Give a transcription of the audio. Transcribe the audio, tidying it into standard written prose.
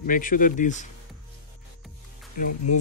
Make sure that these, move.